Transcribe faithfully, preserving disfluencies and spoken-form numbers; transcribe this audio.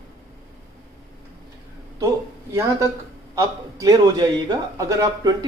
तो यहाँ तक आप क्लियर हो जाइएगा। अगर आप ट्वेंटी।